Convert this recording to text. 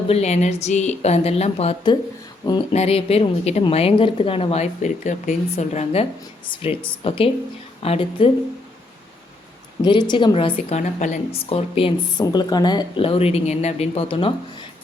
Energy அதெல்லாம் பார்த்து நிறைய பேர் உங்ககிட்ட மயங்கிறதுக்கான வாய்ப்பு இருக்குது அப்படின்னு சொல்கிறாங்க ஸ்பிரிட்ஸ். ஓகே, அடுத்து விருச்சிகம் ராசிக்கான பலன். ஸ்கார்பியன்ஸ், உங்களுக்கான லவ் ரீடிங் என்ன அப்படின்னு பார்த்தோன்னா,